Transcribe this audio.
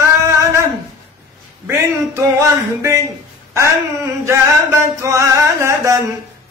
بنت وهب أنجبت ولدا.